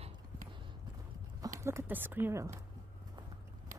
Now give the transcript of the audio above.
Oh, look at the squirrel.